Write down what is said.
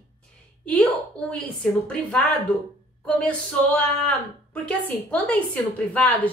E o ensino privado começou a... Porque assim, quando é ensino privado,